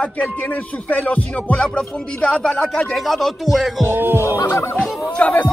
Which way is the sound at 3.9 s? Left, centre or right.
Right.